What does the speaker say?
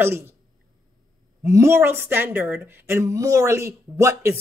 Moral standard and morally what is